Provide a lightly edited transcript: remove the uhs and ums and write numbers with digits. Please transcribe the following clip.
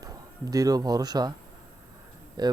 দৃঢ় ভরসা।